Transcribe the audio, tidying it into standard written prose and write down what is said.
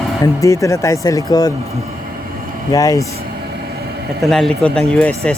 Nandito na tayo sa likod. Guys, ito na ang likod ng USS.